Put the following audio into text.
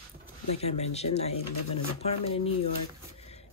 Like I mentioned, I live in an apartment in New York.